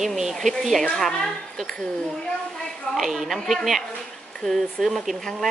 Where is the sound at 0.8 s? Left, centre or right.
Centre.